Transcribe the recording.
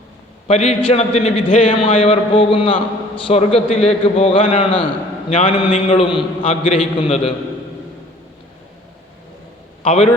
പരീക്ഷണത്തിന് വിധേയമായവർ പോകുന്ന സ്വർഗത്തിലേക്ക് പോകാനാണ് ഞാനും നിങ്ങളും ആഗ്രഹിക്കുന്നത്. അവരുടെ